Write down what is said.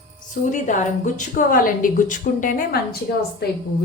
సూది దారం గుచ్చుకోవాలండి, గుచ్చుకుంటేనే మంచిగా వస్తాయి పువ్వులు.